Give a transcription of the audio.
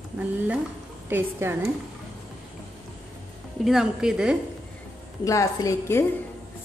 നല്ല ടേസ്റ്റാണ്. ഇനി നമുക്കിത് ഗ്ലാസ്സിലേക്ക്